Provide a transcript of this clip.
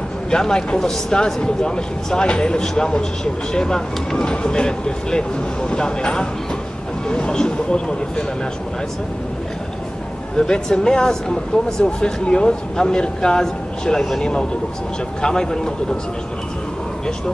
גם האיקונוסטזית, או גם המחיצה היא מ-1767, זאת אומרת בהחלט באותה מאה. אז תראו משהו מאוד מאוד יפה מהמאה ה-18. ובעצם מאז המקום הזה הופך להיות המרכז של היוונים האורתודוקסים. עכשיו, כמה יוונים אורתודוקסים יש בנצרת? יש לו?